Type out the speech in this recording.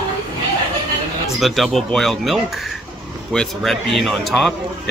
This is the double boiled milk with red bean on top.